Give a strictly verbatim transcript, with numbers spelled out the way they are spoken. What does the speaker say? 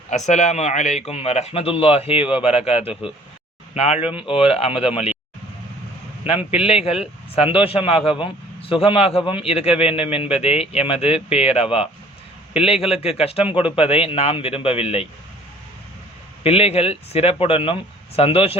அஸ்ஸலாமு அலைக்கும் வரஹ்மத்துல்லாஹி வபரகாத்துஹு. நாளும் ஓர் அமுதமொழி. நம் பிள்ளைகள் சந்தோஷமாகவும் சுகமாகவும் இருக்க வேண்டும் என்பதே எமது பேரவா. பிள்ளைகளுக்கு கஷ்டம் கொடுப்பதை நாம் விரும்பவில்லை. பிள்ளைகள் சிறப்புடனும் சந்தோஷ.